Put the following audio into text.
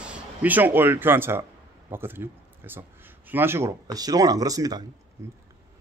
미션 오일 교환차 맞거든요. 그래서 순환식으로 시동은 안 그렇습니다.